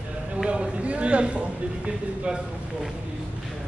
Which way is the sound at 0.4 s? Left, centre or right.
Centre.